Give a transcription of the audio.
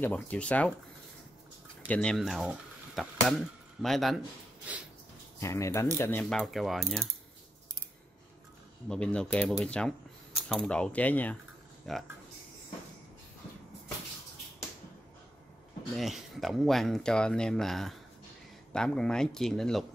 Là 1,6 triệu. Cho anh em nào tập đánh, mới đánh, hàng này đánh cho anh em bao cho bò nha. Mobin ok, mobin sống, không độ chế nha. Rồi. Đây, tổng quan cho anh em là 8 con máy chiên đến lục.